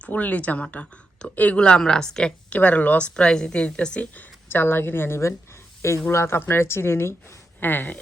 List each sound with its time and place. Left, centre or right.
0.0 s a woman's voice: left
2.5 s a woman's voice: left
4.4 s a woman's voice: left